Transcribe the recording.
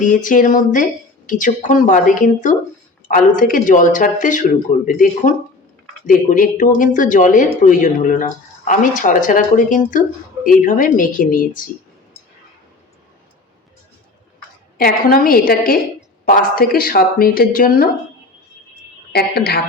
দিয়েছি এর মধ্যে, কিছুক্ষণ বাদে কিন্তু আলু থেকে জল ছাড়তে শুরু করবে। দেখুন দেখুন একটুও কিন্তু জলের প্রয়োজন হলো না। আমি ছাড়া ছাড়া করে কিন্তু এইভাবে মেখে নিয়েছি। এখন আমি এটাকে 5 থেকে 7 মিনিটের জন্য একটা ঢাকা।